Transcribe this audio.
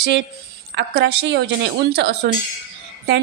1100 योजने उंच असून.